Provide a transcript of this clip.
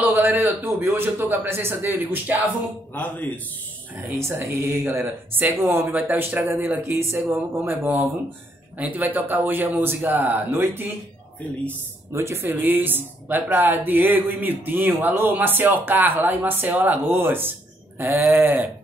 Alô, galera do YouTube, hoje eu tô com a presença dele, Gustavo Laves. É isso aí, galera. Segue o homem, vai estar o estragando ele aqui, segue o homem como é bom, viu? A gente vai tocar hoje a música Noite Feliz. Noite Feliz. Vai pra Diego e Miltinho. Alô, Maceió Car, lá em Maceió, Alagoas. É.